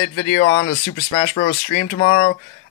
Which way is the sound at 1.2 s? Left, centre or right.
Left.